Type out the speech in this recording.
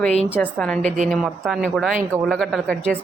వేయించేస్తానండి దీన్ని మొత్తాన్ని కూడా. ఇంకా ఉల్లగడ్డలు కట్ చేసి.